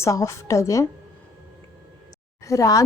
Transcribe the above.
ಸಾಫ್ಟಾಗಿ. ರಾಗಿ.